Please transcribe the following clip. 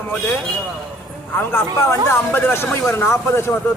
போது அவங்க அப்பா வந்து 50 வருஷமும் இவர் 40 வருஷம்.